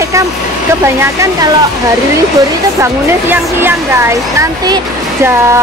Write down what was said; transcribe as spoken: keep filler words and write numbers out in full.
Mereka kebanyakan kalau hari libur itu bangunnya siang-siang guys. Nanti jam